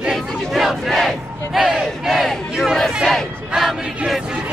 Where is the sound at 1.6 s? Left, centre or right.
Centre.